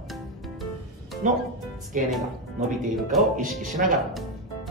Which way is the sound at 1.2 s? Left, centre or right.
Right.